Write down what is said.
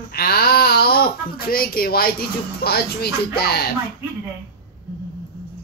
Ow! Twinkie, why did you punch me to death? Might be today.